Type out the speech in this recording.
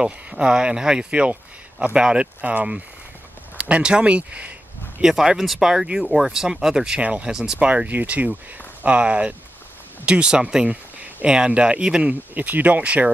And how you feel about it. And tell me if I've inspired you or if some other channel has inspired you to do something. And even if you don't share.